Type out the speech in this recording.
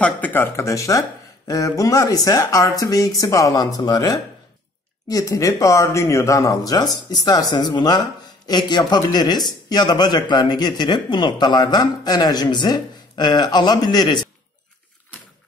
Taktık arkadaşlar. Bunlar ise artı ve eksi bağlantıları getirip Arduino'dan alacağız. İsterseniz buna ek yapabiliriz ya da bacaklarını getirip bu noktalardan enerjimizi alabiliriz.